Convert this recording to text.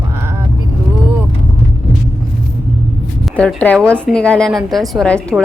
पिल्लू. तर ट्रॅव्हल्स निघाल्यानंतर स्वराज थोडा.